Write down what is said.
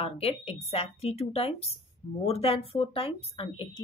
Target exactly 2 times, more than 4 times, and at